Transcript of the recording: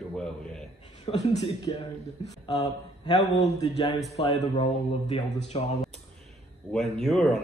Well, yeah. Into character. How well did James play the role of the oldest child? When you were on